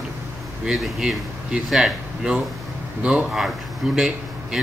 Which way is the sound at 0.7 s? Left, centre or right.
Centre.